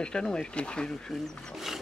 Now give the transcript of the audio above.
Ăștia nu mai știe ce-i rușine.